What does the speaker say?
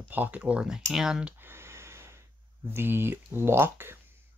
Pocket or in the hand. The lock.